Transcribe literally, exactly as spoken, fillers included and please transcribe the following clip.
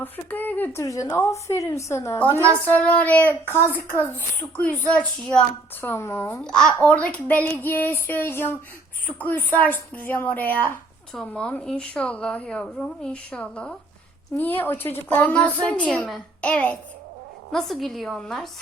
Afrika'ya götüreceksin. Aferin sana. Bir de- Ondan sonra oraya kazı kazı su kuyusu açacağım. Tamam. A- Oradaki belediyeye söyleyeceğim. Su kuyusu açtıracağım oraya. Tamam. İnşallah yavrum. İnşallah. Niye o çocuklar gülsün Ondan sonra çe- diye mi? Evet. Nasıl gülüyor onlar?